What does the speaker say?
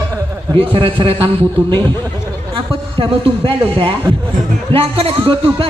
Nggih seret-seretan putune. Apa damel tumbal lho, Mbak? Lah kok nek dienggo tumbal.